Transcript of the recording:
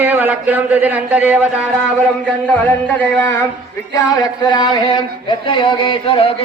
లగ్నం సుదినంతదేవతారాబలం చందవలంద దేవాం విద్యాలక్షరామహేం యత్ర యోగేశ్వరో.